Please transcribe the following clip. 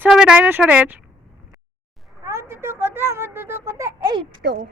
হবে ডাইনোসরের। আমার দুটো কথা, আমার দুটো কথা, এই তো।